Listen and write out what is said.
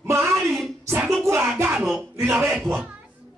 Mahali sanduku la agano linawekwa.